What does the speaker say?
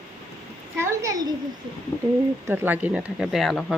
চাউল কেলে দি থৈছে? এই তাত লাগি নাথাকে, বেয়া নহয়।